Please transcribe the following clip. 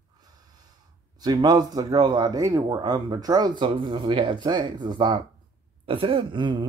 See, most of the girls I dated were unbetrothed, so even if we had sex, it's not, that's it.